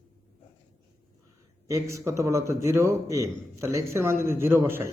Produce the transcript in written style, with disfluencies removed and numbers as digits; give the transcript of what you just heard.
X কত বলতো? Zero M. তাহলে এক্স এর মান যদি জিরো বসাই।